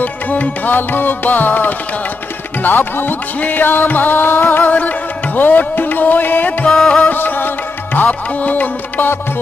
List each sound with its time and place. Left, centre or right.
0.0 s music: left
6.7 s music: centre
7.1 s music: left